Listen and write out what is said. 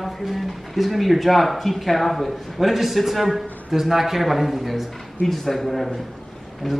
Off here, man. This is gonna be your job. Keep cat off it. Odin just sits there, does not care about anything, guys. He just like whatever. And